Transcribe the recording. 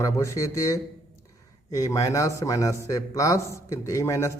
আমরা বসিয়ে দিয়ে এই মাইনাস মাইনাসে প্লাস, কিন্তু এই মাইনাস।